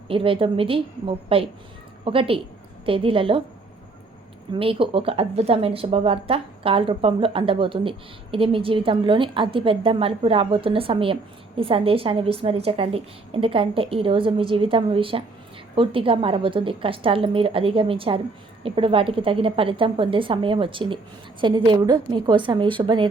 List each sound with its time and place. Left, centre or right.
0.1 s speech: right
4.5 s speech: right